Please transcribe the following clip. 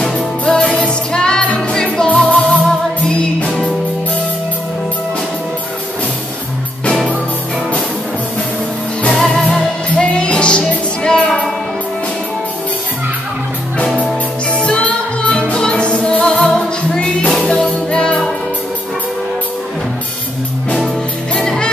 But it's got a grip on me. Have patience now. Someone wants some freedom now. And